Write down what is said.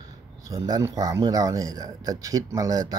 ส่วนด้านขวามือเราเนี่ยจะชิดมาเลยต